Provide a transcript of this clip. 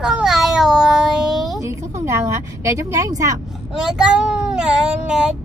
Con gà rồi. Gì có con gà rồi hả? Gà chống gái làm sao? Nè con nè.